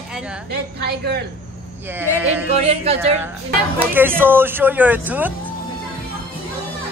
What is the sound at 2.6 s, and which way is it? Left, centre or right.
Yodeling, centre.